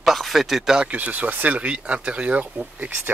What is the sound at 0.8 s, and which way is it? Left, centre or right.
Speech, right.